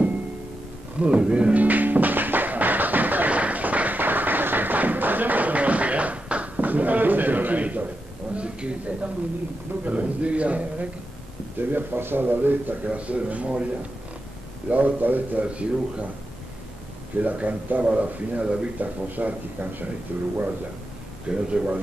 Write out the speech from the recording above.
Muy bien. Francisquito, un día te voy a pasar la letra que la sé de memoria, la otra letra de Ciruja, que la cantaba la finada Vita Fossati, cancionista uruguaya, que no llegó al